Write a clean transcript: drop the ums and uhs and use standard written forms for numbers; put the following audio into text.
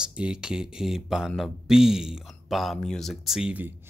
Aka Banner B on Bar Music TV.